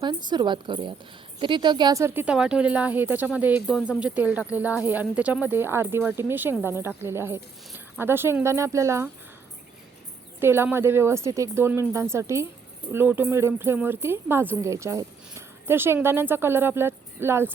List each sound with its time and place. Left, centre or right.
0.0 s speech: centre
10.4 s speech: centre